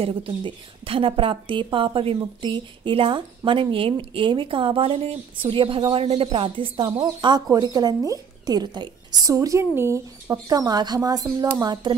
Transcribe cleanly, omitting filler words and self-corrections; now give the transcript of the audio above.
జరుగుతుంది. ధన ప్రాప్తి, పాప విముక్తి, ఇలా మనం ఏమి కావాలని సూర్యభగవానుడిని ప్రార్థిస్తామో ఆ కోరికలన్నీ తీరుతాయి. సూర్యుణ్ణి ఒక్క మాఘమాసంలో మాత్రమే.